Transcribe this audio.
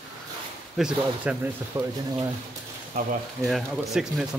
This has got over 10 minutes of footage anyway. Have I? Yeah, I've got 6 minutes on.